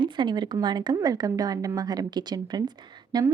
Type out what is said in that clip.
Friends அனைவருக்கும் வணக்கம். Welcome to Annam Agaram kitchen. Friends, நம்ம